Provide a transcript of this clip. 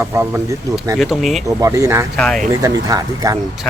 พอมันยึดอยู่ใน ยึดตรงนี้ ตัว body นะ ใช่ ตรงนี้จะมีถาดที่กัน ใช่